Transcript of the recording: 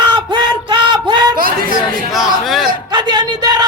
কাফের কাফের কাদিয়ানীদের।